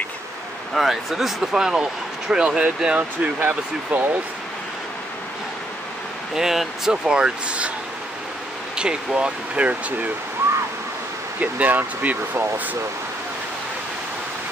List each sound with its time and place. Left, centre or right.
0.7 s speech: centre
3.0 s speech: right
6.3 s speech: centre
8.7 s speech: centre
11.3 s speech: right